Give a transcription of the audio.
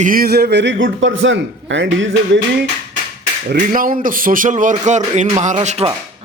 He is a very good person and he is a very renowned social worker in Maharashtra.